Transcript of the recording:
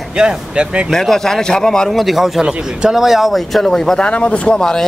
Yeah, definitely. मैं तो अचानक छापा मारूंगा, दिखाओ। चलो चलो भाई, आओ भाई, चलो भाई, बताना मत उसको हम आ रहे हैं।